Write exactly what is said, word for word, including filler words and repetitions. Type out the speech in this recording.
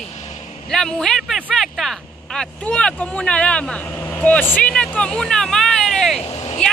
La mujer perfecta actúa como una dama, cocina como una madre y